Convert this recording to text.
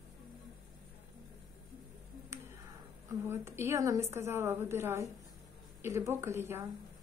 Вот. И она мне сказала: выбирай, или Бог, или я.